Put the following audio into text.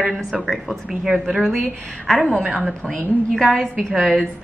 And so grateful to be here. Literally at a moment on the plane, you guys, because